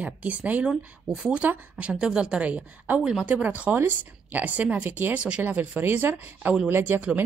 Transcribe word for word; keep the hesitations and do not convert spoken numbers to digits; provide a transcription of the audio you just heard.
بكيس نايلون وفوطه عشان تفضل طرية. أول ما تبرد خالص اقسمها في اكياس واشيلها في الفريزر أو الولاد ياكلوا منها.